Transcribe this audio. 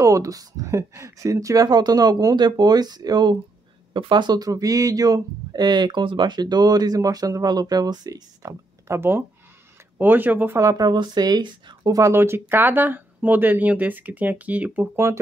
Todos. Se não tiver faltando algum, depois eu faço outro vídeo com os bastidores e mostrando o valor para vocês, tá bom? Hoje eu vou falar para vocês o valor de cada modelinho desse que tem aqui, por quanto.